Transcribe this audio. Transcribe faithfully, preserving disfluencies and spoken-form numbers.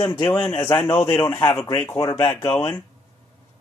Them doing, as I know they don't have a great quarterback going.